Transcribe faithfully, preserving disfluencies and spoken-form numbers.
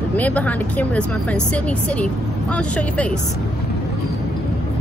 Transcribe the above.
The man behind the camera is my friend Sydney City. Why don't you show your face?